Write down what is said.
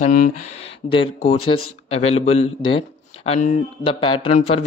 And their courses available there. And the pattern for